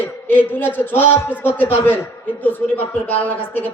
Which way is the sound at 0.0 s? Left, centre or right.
Left.